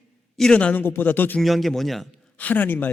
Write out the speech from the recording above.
일어나는 것보다 더 중요한 게 뭐냐? 하나님.